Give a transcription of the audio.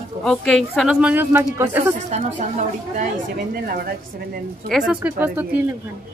Ok, son los moños mágicos. Estos se están usando ahorita y se venden, la verdad que se venden súper, ¿Esos qué costo tienen, Fanny?